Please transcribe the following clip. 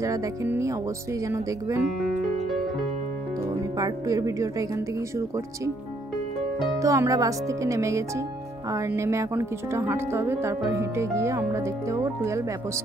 যারা দেখেননি অবশ্যই যেন দেখবেন। তো আমি পার্ট 2 এর ভিডিওটা এখান থেকেই শুরু করছি। তো আমরা বাস থেকে নেমে গেছি, আর নেমে এখন কিছুটা হাঁটতে হবে, তারপর হেঁটে গিয়ে আমরা দেখতে পাবো 12 অ্যাপোস্টল।